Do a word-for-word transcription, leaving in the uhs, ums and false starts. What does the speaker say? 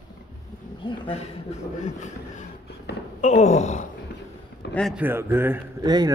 Oh, that felt good. It ain't.